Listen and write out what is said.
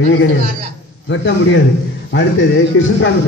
கிடையாது, வெட்ட முடியாது. அடுத்தது கிருஷ்ணசாமி.